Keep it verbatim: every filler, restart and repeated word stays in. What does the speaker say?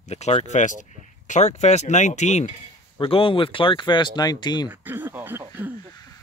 The Clarkfest. Clarkfest nineteen. We're going with Clarkfest nineteen.